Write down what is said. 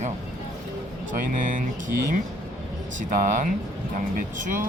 저희는 김, 지단, 양배추,